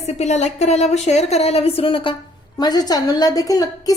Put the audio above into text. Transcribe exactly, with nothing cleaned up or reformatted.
रेसिपीला लाईक करायला व शेअर करायला विसरू नका. माझ्या चॅनलला देखील नक्की.